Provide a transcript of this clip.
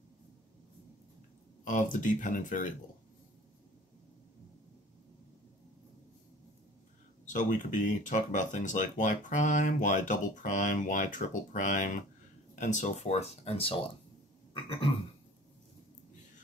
of the dependent variable. So we could be talking about things like y prime, y double prime, y triple prime, and so forth and so on.